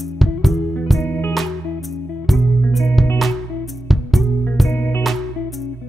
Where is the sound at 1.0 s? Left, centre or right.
Left.